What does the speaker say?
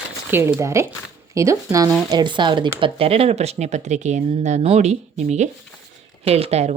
ಕೇಳಿದ್ದಾರೆ. ಇದು ನಾನು 2022ರ ಪ್ರಶ್ನೆ ಪತ್ರಿಕೆಯಿಂದ ನೋಡಿ ನಿಮಗೆ ಹೇಳ್ತಾ ಇರುವ.